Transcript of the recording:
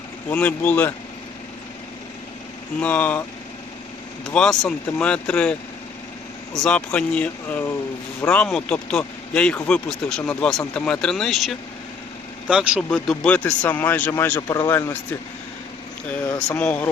Вони були на 2 см запхані в раму, тобто я їх випустив ще на 2 см нижче, так, щоб добитися майже паралельності самого.